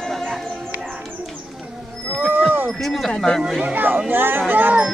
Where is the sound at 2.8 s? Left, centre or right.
Centre.